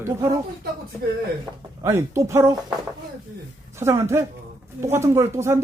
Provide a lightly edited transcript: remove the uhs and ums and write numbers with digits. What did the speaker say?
또 팔어? 또 있다고 집에. 아니 또 팔어? 팔아야지. 사장한테? 똑같은 걸 또 산대?